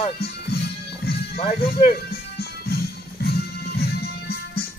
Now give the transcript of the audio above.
Bye, घूम।